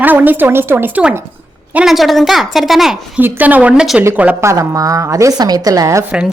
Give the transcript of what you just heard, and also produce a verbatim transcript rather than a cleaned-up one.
One is to one is to one is to ஒன்று. என்ன நான் சொல்றதுங்கக்கா, சரிதானே? இத்தனை ஒன்றை சொல்லி குழப்பாதம்மா. அதே சமயத்தில் ஃப்ரெண்ட்ஸ்.